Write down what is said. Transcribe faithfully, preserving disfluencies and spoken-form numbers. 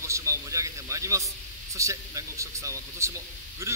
児島を盛り上げてまいります。そして南国食さんは今年もぐる。